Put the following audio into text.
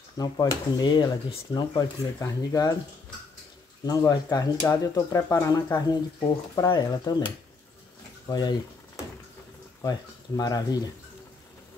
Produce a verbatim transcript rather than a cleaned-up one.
Não pode comer, ela disse que não pode comer carne de gado. Não gosta de carne de gado, eu tô preparando a carne de porco para ela também. Olha aí. Olha que maravilha.